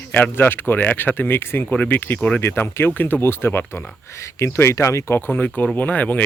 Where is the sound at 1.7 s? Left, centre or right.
Centre.